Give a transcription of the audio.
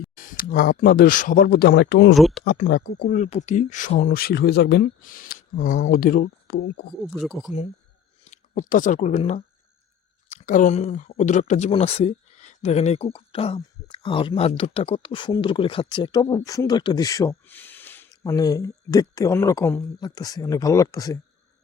আপনাদের সবার প্রতি আমার একটা অনুরোধ, আপনারা কুকুরের প্রতি সহনশীল হয়ে যাবেন, ওদের উপরে কখনো অত্যাচার করবেন না, কারণ ওদের একটা জীবন আছে। দেখেন এই কুকুরটা আর মারধরটা কত সুন্দর করে খাচ্ছে, একটা সুন্দর একটা দৃশ্য, মানে দেখতে অন্যরকম লাগতেছে, অনেক ভালো লাগতেছে।